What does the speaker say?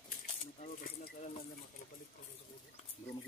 Matawag ba sila kala lang na makabalik pa sa kubo. Bro.